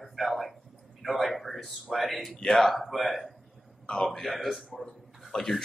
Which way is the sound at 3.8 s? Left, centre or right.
Centre.